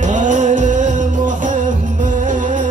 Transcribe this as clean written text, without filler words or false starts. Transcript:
على محمد.